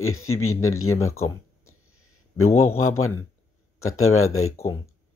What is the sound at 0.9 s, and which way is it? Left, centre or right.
Speech, centre.